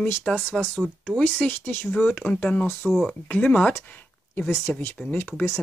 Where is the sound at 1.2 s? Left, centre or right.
Left.